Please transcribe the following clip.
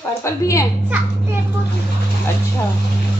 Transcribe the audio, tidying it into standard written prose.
Purple भी है। अच्छा।